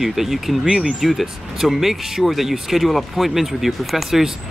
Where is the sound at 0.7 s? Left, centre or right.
Right.